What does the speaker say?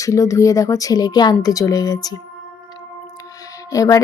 ছিল ধুয়ে দেখো ছেলেকে আনতে চলে গেছি। এবারে।